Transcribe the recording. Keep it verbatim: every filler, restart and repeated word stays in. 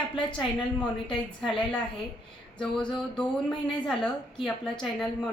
आपला channel monetize झालेला आहे. जवळजवळ दोन महिने झालं की आपला चॅनल.